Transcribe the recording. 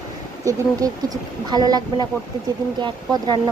যেদিনকে কিছু ভালো লাগবে না করতে, যেদিনকে এক পদ রান্না।